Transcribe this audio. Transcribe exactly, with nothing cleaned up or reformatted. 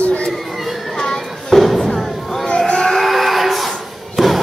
Should have pants on or like shorts.